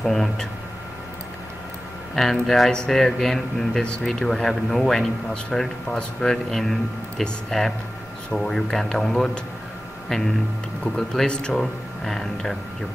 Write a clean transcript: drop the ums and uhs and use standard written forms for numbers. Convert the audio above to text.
Font. And I say again, in this video I have no any password in this app, so you can download in Google Play Store and you.